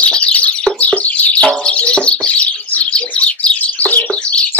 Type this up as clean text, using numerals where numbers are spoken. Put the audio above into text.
(no speech)